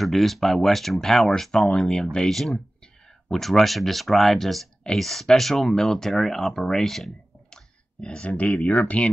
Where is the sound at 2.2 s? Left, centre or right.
Centre.